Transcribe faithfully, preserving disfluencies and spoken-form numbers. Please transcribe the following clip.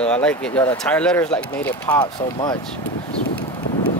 I like it. Yo, the tire letters like made it pop so much.